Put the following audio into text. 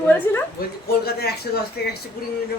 বলেছিল? বলছি কলকাতায় 110 থেকে 120 মিনিটের।